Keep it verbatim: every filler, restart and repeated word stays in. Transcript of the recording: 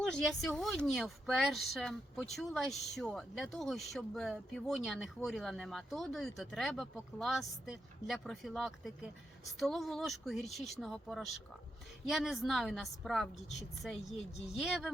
Тож я сьогодні вперше почула, що для того, щоб півонія не хворіла нематодою, то треба покласти для профілактики столову ложку гірчичного порошка. Я не знаю насправді, чи це є дієвим.